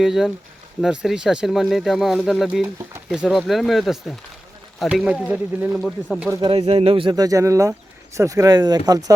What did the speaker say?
नियोजन, नर्सरी शासनमान्य, त्यामुळे अनुदान बिल हे सर्व आपल्याला मिळत असतं. अधिक माहितीसाठी दिलेल्या नंबरवरती संपर्क करायचा आहे. न विसरता चॅनलला सबस्क्राईब करायचं आहे. खालचा.